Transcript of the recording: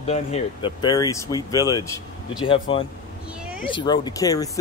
Done here at the Ferrisweep Village. Did you have fun? Yes. She rode the carousel.